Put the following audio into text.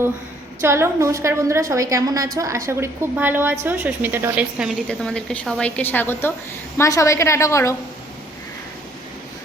চলো, নমস্কার বন্ধুরা, সবাই কেমন আছো? আশা করি খুব ভালো আছো। সুস্মিতা .এস ফ্যামিলিতে তোমাদেরকে সবাইকে স্বাগত। মা, সবাইকে টাটা করো।